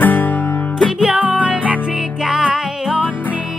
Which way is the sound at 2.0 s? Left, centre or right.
Centre.